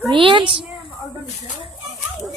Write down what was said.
Me and him are gonna go.